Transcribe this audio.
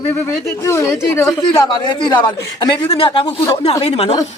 မေမေသူ့လေကြည့်တော့ ကြည့်လာပါလေကြည့်လာပါလေအမေပြုသမျှကောင်းမှုကုသိုလ်အမြပေးနေမှာနော်။